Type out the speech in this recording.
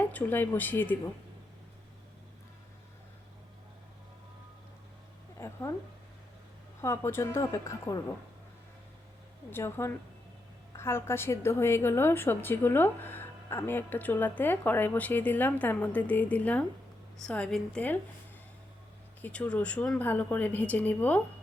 চুলায় বসিয়ে দিব। এখন হওয়া পর্যন্ত অপেক্ষা করব। যখন হালকা সেদ্ধ হয়ে গেল সবজিগুলো, আমি একটা চুলাতে কড়াই বসিয়ে দিলাম। তার মধ্যে দিয়ে দিলাম সয়াবিন তেল, কিছু রসুন ভালো করে ভেজে নিব।